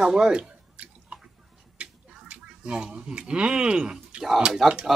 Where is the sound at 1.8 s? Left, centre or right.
Right.